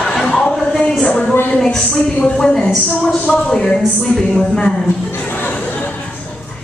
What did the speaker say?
And all the things that were going to make sleeping with women so much lovelier than sleeping with men.